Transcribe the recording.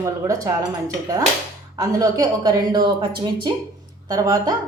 కూడా చాలా మంచిది కదా. అందులోకి ఒక 2 పచ్చిమిర్చి, తర్వాత.